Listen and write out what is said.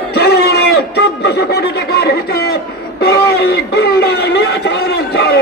জনগণের 1400 কোটি টাকার হিসাব কড়াই গুন্ডায় নিয়ে ছাড়বেন।